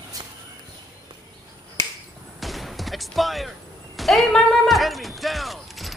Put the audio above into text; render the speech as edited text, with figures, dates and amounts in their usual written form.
Expired. ए मार मार मार। Enemy down.